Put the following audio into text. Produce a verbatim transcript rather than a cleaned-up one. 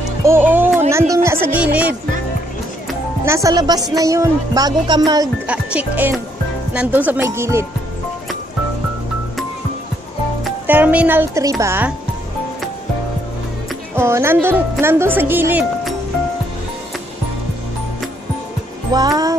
Oo, nandun nga sa gilid. Nasa labas na yun. Bago ka mag-check-in. Nandun sa may gilid. Terminal three ba? Oh, nandun, nandun sa gilid. Wow.